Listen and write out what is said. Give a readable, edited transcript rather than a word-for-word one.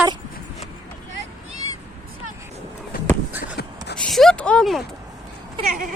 Şut olmadı.